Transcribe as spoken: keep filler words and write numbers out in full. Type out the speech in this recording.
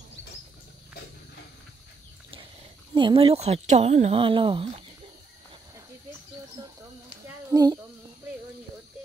Nè mới lúc họ cho nó lo. Nè.